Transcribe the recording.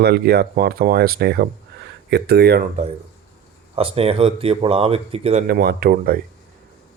നൽകിയ ആത്മാർത്ഥമായ സ്നേഹം എത്തുകയാണ് ഉണ്ടായത്. ആ സ്നേഹം എത്തിയപ്പോൾ ആ വ്യക്തിക്ക് തന്നെ മാറ്റമുണ്ടായി.